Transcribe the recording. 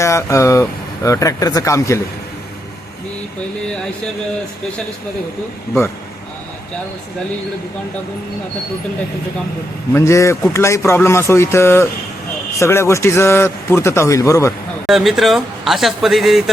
ट्रॅक्टरचं काम केलं? मी पहिले आयशर स्पेशालिस्टमध्ये होतो. 4 वर्ष झाली इकडे दुकान टाकून, आता टोटल ट्रॅक्टरचं काम करतो. म्हणजे कुठलाही प्रॉब्लेम असो, इथं सगळ्या गोष्टीचं पूर्तता होईल, बरोबर? मित्र, अशाच पद्धतीने इथं.